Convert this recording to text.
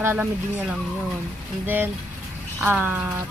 Lalamigin niya lang yun. And then,